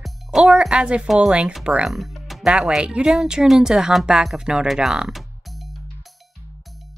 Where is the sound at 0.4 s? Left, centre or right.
Right.